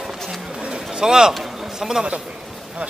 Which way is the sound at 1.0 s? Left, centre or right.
Right.